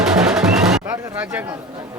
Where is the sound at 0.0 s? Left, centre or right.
Centre.